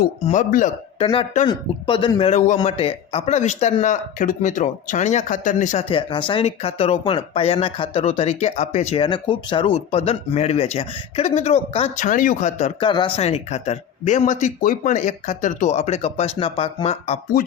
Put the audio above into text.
મબલક ટનાટન ઉત્પાદન મેળવવા માટે આપણા વિસ્તારના ખેડૂત મિત્રો છાણિયા ખાતરની સાથે રાસાયણિક ખાતરો પણ પાયાના ખાતરો તરીકે આપે છે અને ખૂબ સારું ઉત્પાદન મેળવે છે. ખેડૂત મિત્રો, કાં છાણિયું ખાતર કાં રાસાયણિક ખાતર, બેમાંથી કોઈ પણ એક ખાતર તો આપણે કપાસના પાકમાં આપવું જ.